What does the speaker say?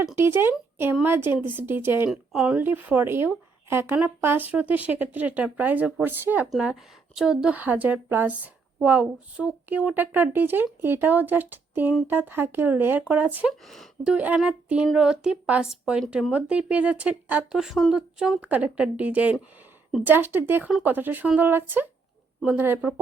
Design, imagine this design only for you. 1 আনা 5 রতি, সেক্ষেত্রে এটা প্রাইসও পড়ছে আপনার 14,000 plus. Wow, so cute একটা ডিজাইন। এটাও জাস্ট তিনটা থাকে লেয়ার করা আছে। 2 আনা 3 রতি 5 পয়েন্টের মধ্যেই পেয়ে যাচ্ছেন এত সুন্দর চমৎকার একটা ডিজাইন। জাস্ট দেখুন কতটা সুন্দর লাগছে বন্ধুরা। এরপর।